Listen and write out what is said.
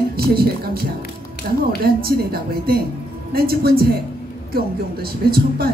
谢谢感谢。然后咱这个6月底，咱这本册共共就是欲出版。